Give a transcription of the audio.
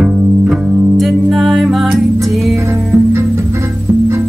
Didn't I, my dear?